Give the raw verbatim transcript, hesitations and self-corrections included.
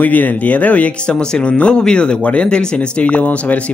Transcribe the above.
Muy bien, el día de hoy aquí estamos en un nuevo video de Guardian Tales. En este video vamos a ver si